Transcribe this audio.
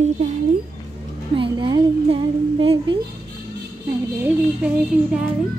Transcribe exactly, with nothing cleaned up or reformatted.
Darling, my darling, darling baby, my baby, baby, darling.